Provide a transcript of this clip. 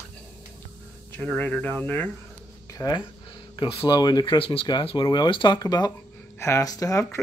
Generator down there. Okay. Gonna flow into Christmas, guys. What do we always talk about? Has to have Christmas.